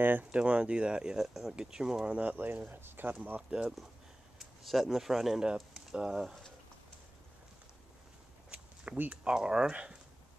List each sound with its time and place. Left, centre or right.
0.2 s speech: right
2.3 s speech: right
3.3 s speech: right
4.4 s speech: centre
9.1 s speech: centre